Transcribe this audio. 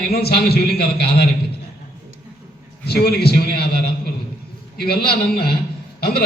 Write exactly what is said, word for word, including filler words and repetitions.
ಇನ್ನೊಂದು ಸಣ್ಣ ಶಿವಲಿಂಗ ಅದಕ್ಕೆ ಆಧಾರ ಇಟ್ಟಿದ್ದಾರೆ. ಶಿವನಿಗೆ ಶಿವನೇ ಆಧಾರ ಅಂತ ಬರ್ತದೆ. ಇವೆಲ್ಲ ನನ್ನ ಅಂದ್ರೆ.